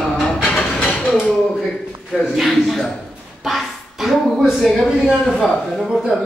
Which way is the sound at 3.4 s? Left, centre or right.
Centre.